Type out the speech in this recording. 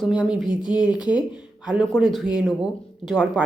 প্রথমে আমি ভিজিয়ে রেখে ভালো করে ধুয়ে নেবো, জল।